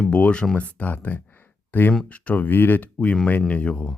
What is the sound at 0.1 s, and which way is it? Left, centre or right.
Speech, left.